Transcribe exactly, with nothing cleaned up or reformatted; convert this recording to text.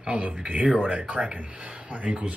I don't know if you can hear all that cracking. My ankles.